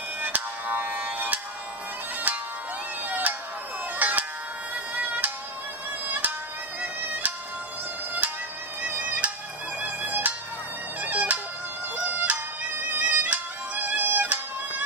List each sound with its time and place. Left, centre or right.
0.2 s music: right
8.8 s music: right
11.0 s bagpipes: right
11.9 s music: right